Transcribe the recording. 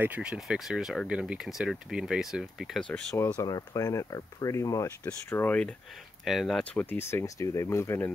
Nitrogen fixers are going to be considered to be invasive because our soils on our planet are pretty much destroyed, and that's what these things do. They move in and